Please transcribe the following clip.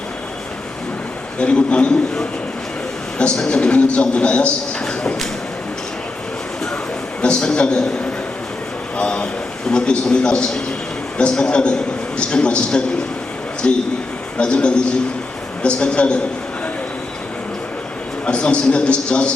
Very good morning. Respected dignitaries on the dais, respected Srimati Sunita, respected District Magistrate Sri Rajiv Gandhi ji, respected Additional Senior District Judge.